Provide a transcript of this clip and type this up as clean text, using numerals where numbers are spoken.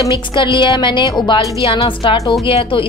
Mix कर लिया है मैंने, उबाल भी आना स्टार्ट हो गया है। तो